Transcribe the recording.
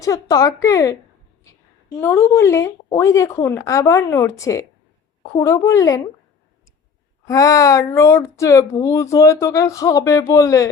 তাকে? নড়ু বললে, ওই দেখুন আবার নড়ছে। খুড়ো বললেন, হ্যাঁ নড়ছে, ভূত হয়ে তোকে খাবে বলে।